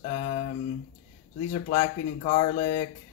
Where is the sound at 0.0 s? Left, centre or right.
Centre.